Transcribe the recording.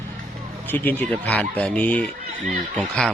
ที่ดินจิตรพานแปลงนี้อยู่ตรงข้าม